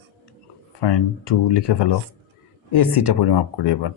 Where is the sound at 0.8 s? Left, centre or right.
Left.